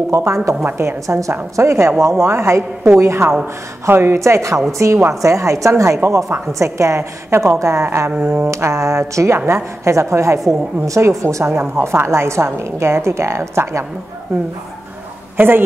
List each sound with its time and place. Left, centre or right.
0.1 s a woman's voice: right
1.0 s a woman's voice: right
1.3 s a woman's voice: right
4.2 s a woman's voice: right
15.3 s a woman's voice: right